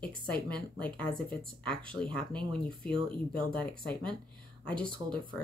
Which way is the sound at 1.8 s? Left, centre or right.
Centre.